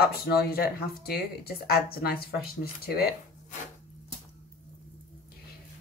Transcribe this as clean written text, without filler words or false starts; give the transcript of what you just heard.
Optional, you don't have to. It just adds a nice freshness to it.